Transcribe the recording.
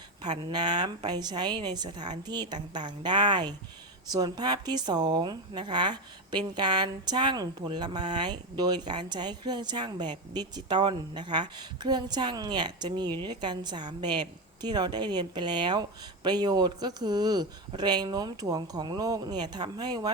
ผันน้ำไปใช้ในสถานที่ต่างๆได้ ส่วนภาพที่2นะคะเป็นการชั่งผลไม้โดยการใช้เครื่องชั่งแบบดิจิตอลนะคะ เครื่องชั่งเนี่ยจะมีอยู่ด้วยกัน 3 แบบที่เราได้เรียนไปแล้ว ประโยชน์ก็คือแรงโน้มถ่วงของโลกเนี่ยทำให้วั